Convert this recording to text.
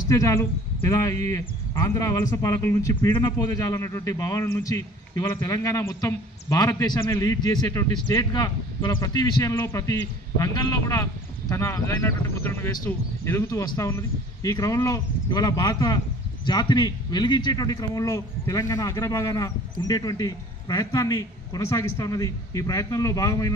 వస్తే చాలు, లేదా ఈ ఆంధ్ర వలస పాలకుల నుంచి పీడన పోతే చాలు అన్నటువంటి భావన నుంచి ఇవాళ తెలంగాణ మొత్తం భారతదేశాన్ని లీడ్ చేసేటువంటి స్టేట్గా ఇవాళ ప్రతి విషయంలో ప్రతి రంగంలో కూడా తన అదైనటువంటి ముద్రను వేస్తూ ఎదుగుతూ వస్తూ ఉన్నది. ఈ క్రమంలో ఇవాళ భారత జాతిని వెలిగించేటువంటి క్రమంలో తెలంగాణ అగ్రభాగాన ఉండేటువంటి ప్రయత్నాన్ని కొనసాగిస్తూ ఉన్నది. ఈ ప్రయత్నంలో భాగమైన.